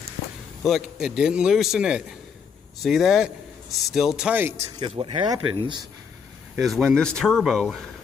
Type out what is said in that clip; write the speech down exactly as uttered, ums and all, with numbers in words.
Look, it didn't loosen it. See that? Still tight. Because what happens is when this turbo